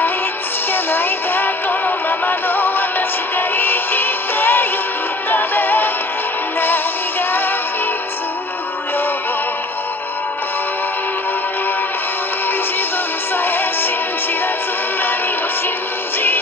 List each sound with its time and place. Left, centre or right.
0.9 s music: left
13.4 s music: left